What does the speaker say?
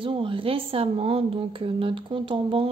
Récemment, donc notre compte en banque.